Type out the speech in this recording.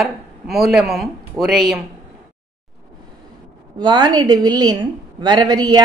மூலமும் உரையும். வானிடு வில்லின் வரவறியா.